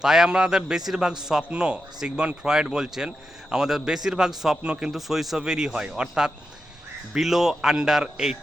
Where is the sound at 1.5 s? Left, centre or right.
Right; by 5.4 s centre.